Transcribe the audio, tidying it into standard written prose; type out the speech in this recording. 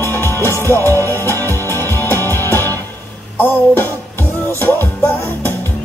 Is calling. All the girls walk by.